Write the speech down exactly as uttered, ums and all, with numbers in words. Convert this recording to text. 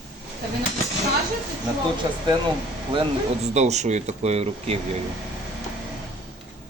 Та ви нам скажете, На ту частину клин от з довшою такою руків'єю.